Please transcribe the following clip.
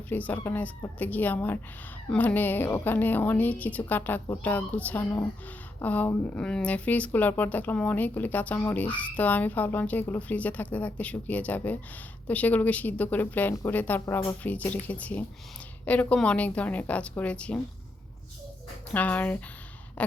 Fridge organise করতে গিয়ে আমার মানে ওখানে অনেক কিছু কাটা-কোটা গুছানো। ফ্রিজ খোলার পর দেখলাম অনেকগুলি কাঁচামরিচ। তো আমি ভাবলাম যে এগুলো ফ্রিজে থাকতে থাকতে শুকিয়ে যাবে। তো সেগুলোকে সিদ্ধ করে ব্লেন্ড করে তারপর আবার ফ্রিজে রেখেছি। এরকম অনেক ধরনের কাজ করেছি। আর।